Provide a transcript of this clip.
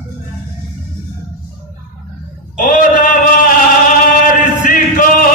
ओदा वारिस।